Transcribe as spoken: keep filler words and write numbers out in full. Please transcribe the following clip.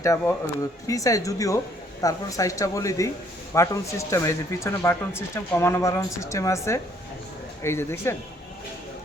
এটা free size যদিও, তারপর সাইজটা বলে দিই। বাটন সিস্টেম, এই যে পিছনে বাটন সিস্টেম, কমানো বাড়ানো সিস্টেম আছে, এই যে দেখছেন।